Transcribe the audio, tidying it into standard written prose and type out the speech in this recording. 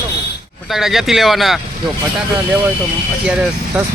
ફટાકડા ક્યાંથી લેવાના? જો ફટાકડા લેવા હોય તો અત્યારે સસ્તા.